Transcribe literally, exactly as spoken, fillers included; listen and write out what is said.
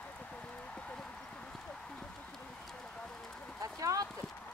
Patiente.